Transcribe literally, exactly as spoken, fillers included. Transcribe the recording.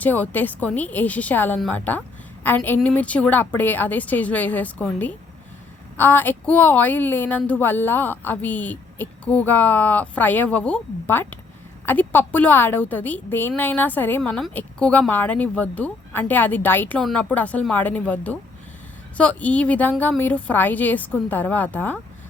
ఒత్తేసుకొని వేసేసేయాలన్నమాట. And ఎండుమిర్చి కూడా అప్పుడే అదే స్టేజ్లో వేసేసుకోండి. ఎక్కువ ఆయిల్ లేనందువల్ల అవి ఎక్కువగా ఫ్రై అవ్వవు, బట్ అది పప్పులో యాడ్ అవుతుంది. దేన్నైనా సరే మనం ఎక్కువగా మాడనివ్వద్దు, అంటే అది డైట్లో ఉన్నప్పుడు అసలు మాడనివ్వద్దు. సో ఈ విధంగా మీరు ఫ్రై చేసుకున్న తర్వాత.